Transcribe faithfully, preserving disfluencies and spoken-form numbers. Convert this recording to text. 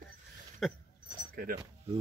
Okay, do.